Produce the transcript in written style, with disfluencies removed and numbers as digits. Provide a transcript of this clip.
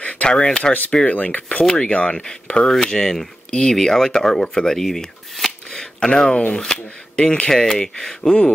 Tyranitar Spirit Link, Porygon, Persian, Eevee. I like the artwork for that Eevee. Unown, Inkay. Ooh,